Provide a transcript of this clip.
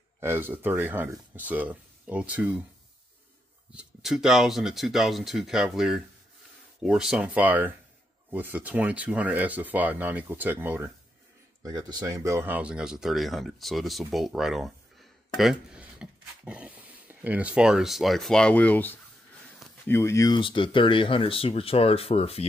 As a 3800. It's a 2000 to 2002 Cavalier or Sunfire with the 2200 SFI non-Ecotec motor. They got the same bell housing as a 3800, so this will bolt right on. Okay. And as far as like flywheels, you would use the 3800 supercharged for a